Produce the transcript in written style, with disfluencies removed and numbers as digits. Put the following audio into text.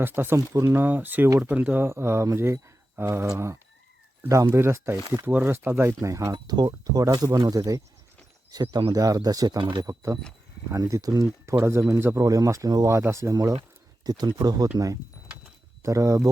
रस्ता संपूर्ण शेवटपर्यंत म्हणजे डांबरी रस्ता आहे, तिथवर रस्ता जायत नाही. हा थोडाच बनवते ते शेतामध्ये, अर्धा शेतामध्ये फक्त. आणि तिथून थोडा जमिनीचा प्रॉब्लेम असल्यामुळे, वाद असल्यामुळं तिथून पुढं होत नाही. तर.